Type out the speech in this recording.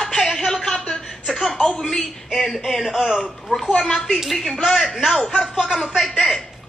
Pay a helicopter to come over me and record my feet leaking blood? No. How the fuck I'ma fake that?